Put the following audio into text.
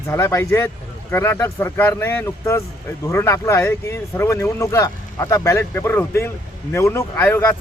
झाल्या पाहिजेत. कर्नाटक सरकारने नुकतंच धोरण आखलं आहे की सर्व निवडणुका आता बॅलेट पेपरवर होतील. निवडणूक आयोगाचा.